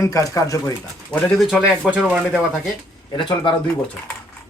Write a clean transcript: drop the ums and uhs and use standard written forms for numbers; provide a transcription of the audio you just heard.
কার্যকারিতা। ওটা যদি চলে 1 বছর ওয়ারেন্টি দেওয়া থাকে, এটা চলবে আরও 2 বছর।